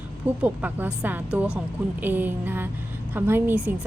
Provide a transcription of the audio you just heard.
ผู้ปกปักรักษาตัวของคุณเองนะคะทำให้มีสิ่ง